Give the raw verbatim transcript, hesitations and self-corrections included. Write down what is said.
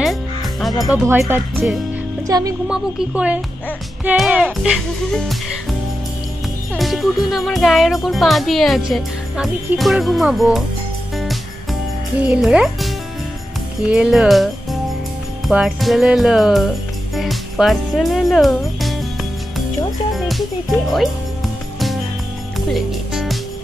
আর বাবা ভয় পাচ্ছে, বলছে আমি ঘুমাবো কি করে। হ্যাঁ, পুটুন আমার গায়ের ওপর পা দিয়ে আছে, আমি কি করে ঘুমাবো? কি এলো রে, কি এলো? পার্সেল এলো, পার্সেল এলো। চ চ দেখি দেখি, ওই খুলে দিয়েছি।